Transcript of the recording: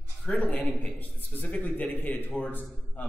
Create a landing page that's specifically dedicated towards